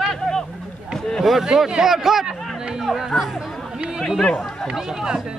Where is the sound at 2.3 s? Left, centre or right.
Centre.